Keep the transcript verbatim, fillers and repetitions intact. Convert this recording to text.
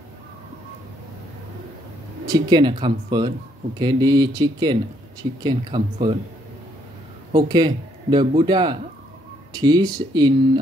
Chicken come first. Okay, the chicken, chicken come first. Okay, the Buddha teach in.